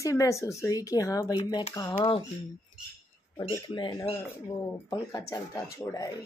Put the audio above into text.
सी महसूस हुई कि हाँ भाई, मैं कहाँ हूँ। और देख, मैं ना वो पंखा चलता छोड़ आई।